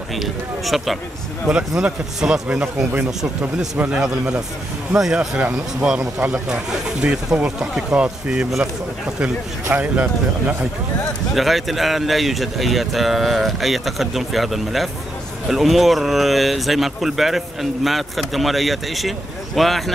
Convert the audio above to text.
هي الشرطة. ولكن هناك اتصالات بينكم وبين الشرطة بالنسبة لهذا الملف، ما هي آخر يعني الأخبار المتعلقة بتطور التحقيقات في ملف قتل عائلة أبناء هيكل؟ لغاية الآن لا يوجد أي تقدم في هذا الملف. الأمور زي ما الكل بيعرف ما تقدم ولا أي شيء، وإحنا.